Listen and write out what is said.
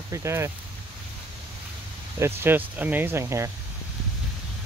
Every day. It's just amazing here.